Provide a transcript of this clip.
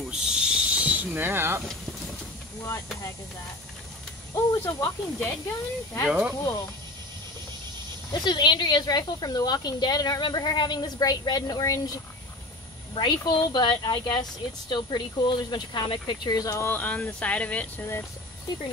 Snap. What the heck is that? Oh, it's a Walking Dead gun? That's cool. This is Andrea's rifle from The Walking Dead. I don't remember her having this bright red and orange rifle, but I guess it's still pretty cool. There's a bunch of comic pictures all on the side of it, so that's super